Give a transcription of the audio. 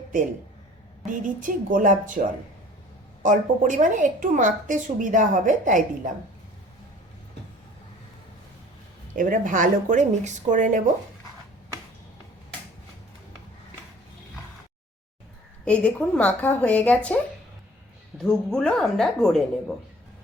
তেল। দিয়ে দিচ্ছি গোলাপ জল, অল্প পরিমাণে, একটু মাখতে সুবিধা হবে তাই দিলাম। এবারে ভালো করে মিক্স করে নেব। এই দেখুন মাখা হয়ে গেছে। ধূপগুলো আমরা গড়ে নেব।